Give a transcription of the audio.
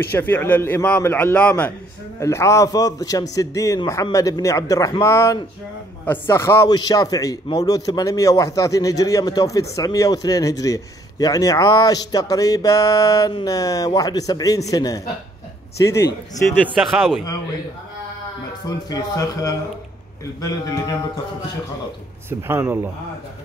الشفيع للإمام العلامة الحافظ شمس الدين محمد بن عبد الرحمن السخاوي الشافعي، مولود 831 هجرية، متوفي 902 هجرية، يعني عاش تقريبا 71 سنة. سيدي السخاوي مدفون في سخا، البلد اللي جنب كفر الشيخ على طول. سبحان الله.